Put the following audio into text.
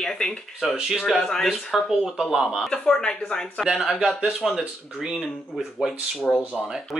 I think. So she's got this purple with the llama. The Fortnite design. So. Then I've got this one that's green and with white swirls on it.